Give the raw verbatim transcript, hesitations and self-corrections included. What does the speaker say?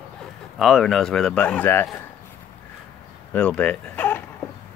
Oliver knows where the button's at. A little bit.